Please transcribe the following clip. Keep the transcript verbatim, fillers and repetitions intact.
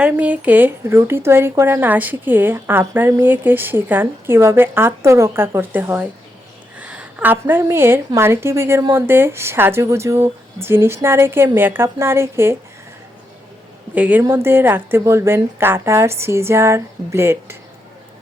আপনার মেয়েকে রুটি তৈরি করা না শিখিয়ে আপনার মেয়েকে শেখান কীভাবে আত্মরক্ষা করতে হয়। আপনার মেয়ের মানিটি ব্যাগের মধ্যে সাজুগুজু জিনিস না রেখে, মেকআপ না রেখে ব্যাগের মধ্যে রাখতে বলবেন কাটার, সিজার, ব্লেড।